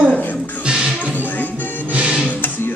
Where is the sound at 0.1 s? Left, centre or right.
Left.